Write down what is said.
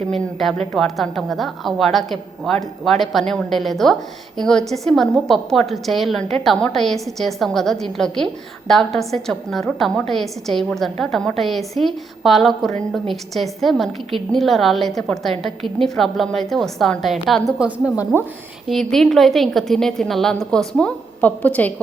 Vitamin tablet వాడుతూ ఉంటాం కదా, ఆ వాడే పనే ఉండేలేదు. ఇంకా వచ్చేసి మనము పప్పు అట్లా చేయాలంటే టమోటా వేసి చేస్తాం కదా, దీంట్లోకి డాక్టర్సే చెప్తున్నారు టమోటా వేసి చేయకూడదంట. టమోటా వేసి పాలకు రెండు మిక్స్ చేస్తే మనకి కిడ్నీలో రాళ్ళు అయితే పడతాయంట, కిడ్నీ ప్రాబ్లం అయితే వస్తూ ఉంటాయంట. అందుకోసమే మనము ఈ దీంట్లో అయితే ఇంకా తినాల, అందుకోసము పప్పు.